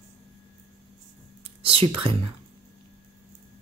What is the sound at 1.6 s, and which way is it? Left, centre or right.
Speech, right.